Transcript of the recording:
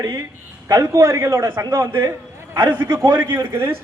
கல்குவாரிகளோட சங்கம் வந்து அரசுக்கு கோரிக்கை இருக்குது.